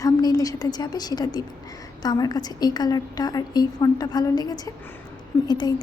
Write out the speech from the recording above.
থাম্বনেইলের সাথে যাবে সেটা দিবেন। তো আমার কাছে এই কালারটা আর এই ফন্টটা ভালো লেগেছে, আমি এটাই।